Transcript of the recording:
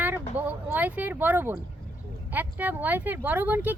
আর ওয়াইফের বড় বোন, একটা ওয়াইফের বড় বোনকে।